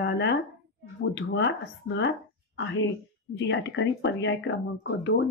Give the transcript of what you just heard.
बुधवार असणार आहे. म्हणजे या ठिकाणी पर्याय क्रमांक 2.